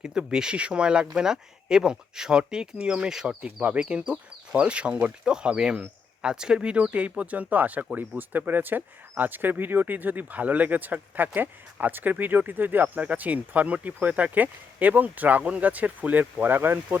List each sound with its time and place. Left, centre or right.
0.0 s speech: centre
3.2 s speech: right